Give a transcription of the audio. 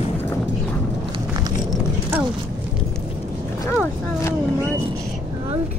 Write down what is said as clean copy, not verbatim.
Oh. Oh, it's not a little mud chunk.